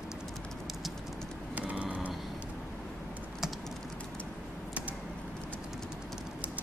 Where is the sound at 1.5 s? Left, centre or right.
Right.